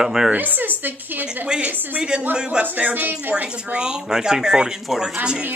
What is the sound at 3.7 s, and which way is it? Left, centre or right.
Speech, centre.